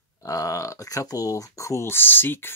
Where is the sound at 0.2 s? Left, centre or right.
Left.